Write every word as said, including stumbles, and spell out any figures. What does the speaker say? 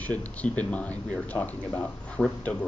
Should keep in mind we are talking about cryptography.